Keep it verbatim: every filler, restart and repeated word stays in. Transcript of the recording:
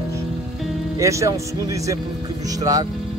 Este é um segundo exemplo que vos trago.